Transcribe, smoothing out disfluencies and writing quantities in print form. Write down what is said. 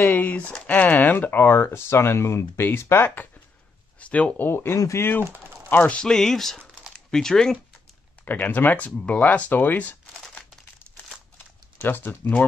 And our Sun and Moon base pack. Still all in view. Our sleeves featuring Gigantamax Blastoise. Just the normal.